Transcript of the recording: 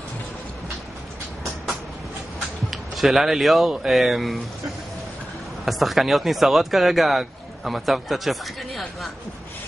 שאלה לליאור, השחקניות נסערות כרגע, המצב קצת שחקניות, מה?